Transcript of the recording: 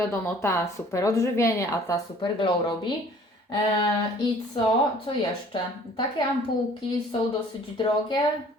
Wiadomo, ta super odżywienie, a ta super glow robi. I co? Co jeszcze? Takie ampułki są dosyć drogie.